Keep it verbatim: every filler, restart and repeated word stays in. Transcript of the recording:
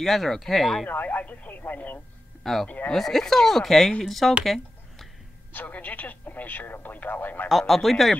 You guys are okay. Yeah, I know. I, I just hate my name. Yeah, Oh, well, it's, it's all okay. It's all okay. So could you just make sure to bleep out like my I'll, I'll bleep out your.